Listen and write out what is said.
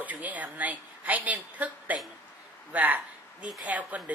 Chủ nghĩa ngày hôm nay, hãy nên thức tỉnh và đi theo con đường.